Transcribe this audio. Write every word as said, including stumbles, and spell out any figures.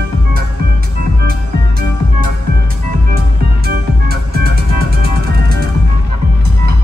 (no speech)